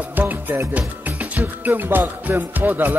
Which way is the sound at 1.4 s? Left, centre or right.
Right.